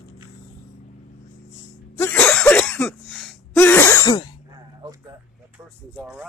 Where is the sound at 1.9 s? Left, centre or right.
Centre.